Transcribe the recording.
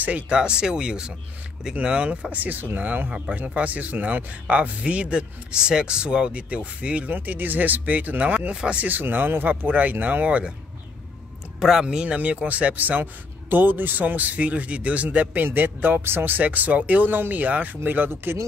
Aceitar, seu Wilson. Eu digo, não, não faça isso não, rapaz, não faça isso não. A vida sexual de teu filho não te diz respeito, não. Não faça isso não, não vá por aí não, olha. Pra mim, na minha concepção, todos somos filhos de Deus, independente da opção sexual. Eu não me acho melhor do que ninguém.